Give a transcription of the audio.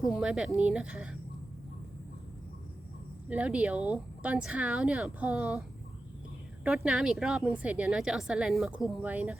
คลุมไว้แบบนี้นะคะ แล้วเดี๋ยวตอนเช้าเนี่ยพอ รดน้ำอีกรอบนึงเสร็จเนี่ยน้อยจะเอาสแลนมาคลุมไว้นะคะ